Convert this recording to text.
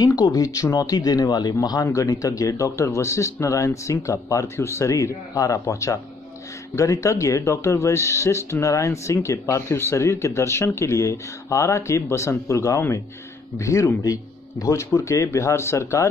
को भी चुनौती देने वाले महान गणितज्ञ डॉक्टर वशिष्ठ नारायण सिंह का पार्थिव शरीर आरा पहुंचा। गणितज्ञ डॉक्टर वशिष्ठ नारायण सिंह के पार्थिव शरीर के दर्शन के लिए आरा के बसंतपुर गांव में भीड़ उमड़ी। भोजपुर के बिहार सरकार।